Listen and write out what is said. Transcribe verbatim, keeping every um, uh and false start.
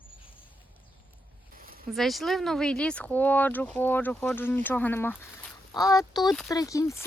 Зайшли в новий ліс, ходжу, ходжу, ходжу, нічого нема. А тут при кінці.